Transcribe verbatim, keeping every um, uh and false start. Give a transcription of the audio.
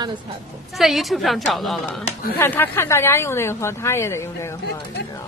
的菜谱，在 YouTube 上找到了。你看他看大家用那个喝，他也得用这个喝，你知道。